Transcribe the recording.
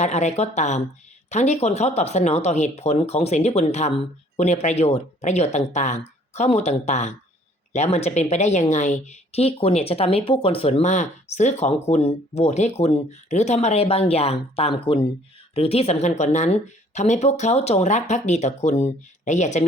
อะไรก็ตาม ทั้งที่คนเขาตอบสนองต่อเหตุผลของสิ่งที่คุณทำคุณในประโยชน์ ประโยชน์ต่างๆ ข้อมูลต่างๆ แล้วมันจะเป็นไปได้ยังไง ที่คุณเนี่ยจะทำให้ผู้คนส่วนมาก ซื้อของคุณโหวตให้คุณ หรือทำอะไรบางอย่างตามคุณ หรือที่สำคัญกว่านั้นทำให้พวกเขาจงรักภักดีต่อคุณ และอยากจะ